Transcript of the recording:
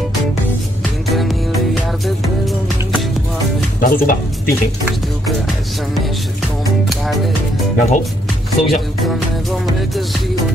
拿出主板定型，两头收一下。